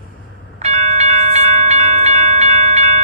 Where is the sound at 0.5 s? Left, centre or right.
Right.